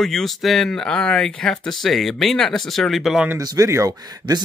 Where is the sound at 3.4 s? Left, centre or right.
Right.